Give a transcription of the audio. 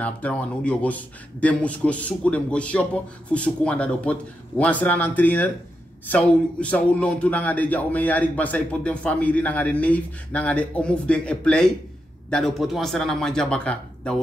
Abi trawan now, den mus go suku, den mus go syopo fu suku wan, dan den o poti wan Sranan trainer. San o lontu nanga den dya omen yari kba, san e poti den famiri nanga den neef nanga den omu fu den e plei. Dan den o poti wan Sranan man dya baka. Dan wi o